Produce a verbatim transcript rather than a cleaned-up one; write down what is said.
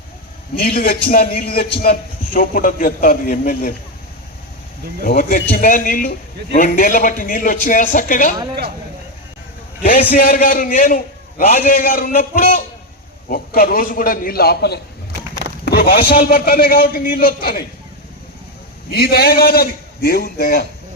నీళ్లు తెచ్చినా నీళ్లు తెచ్చినా షోపుడం చేస్తారు ఎమ్మెల్యేలు. ఎవరు తెచ్చిందా నీళ్లు? రెండేళ్ల బట్టి నీళ్లు వచ్చినాయా చక్కగా? కేసీఆర్ గారు, నేను, రాజయ్య గారు ఉన్నప్పుడు ఒక్క రోజు కూడా నీళ్లు ఆపలే. ఇప్పుడు వర్షాలు పడతానే కాబట్టి నీళ్లు వస్తాయి. ఈ దయ కాదు, అది దేవుని దయ.